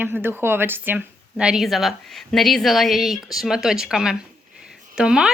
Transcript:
В духовочці нарізала я її шматочками томат.